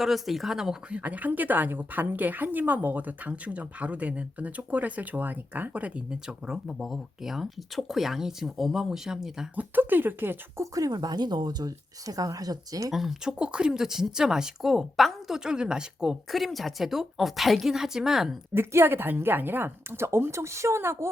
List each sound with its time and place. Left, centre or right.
0.0 s speech: centre
6.7 s speech: centre
9.6 s speech: right
10.6 s speech: right
12.9 s speech: centre
16.3 s speech: centre
18.5 s a woman's voice: right